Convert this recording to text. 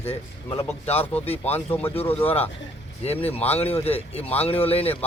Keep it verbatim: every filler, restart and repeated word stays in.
છે. એમાં લગભગ ચારસોથી પાંચસો મજૂરો દ્વારા જે એમની માંગણીઓ છે એ માંગણીઓ લઈને.